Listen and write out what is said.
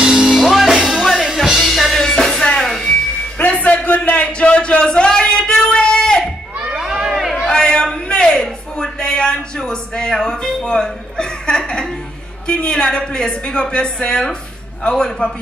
Hold it, hold it, you introduce yourself. Blessed good night, JoJo's. How are you doing? I am made. Food there and juice there, have fun. King in at the place, big up yourself. I hold the.